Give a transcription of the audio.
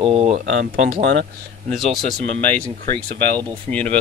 or pond liner. And there's also some amazing creeks available from Universal.